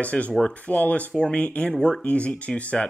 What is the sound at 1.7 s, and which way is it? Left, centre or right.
Speech, centre.